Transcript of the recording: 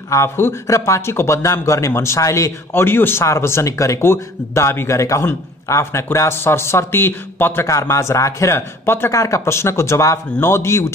आफू र पार्टीको बदनाम गर्ने मनसायले अडियो सार्वजनिक गरेको दावी गरेका हुन्। आफ्ना कुरा सरसर्ती पत्रकारमाझ राखेर पत्रकारका प्रश्नको जवाफ नदिई।